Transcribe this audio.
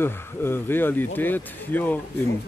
Realität hier im